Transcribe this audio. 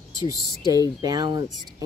to stay balanced.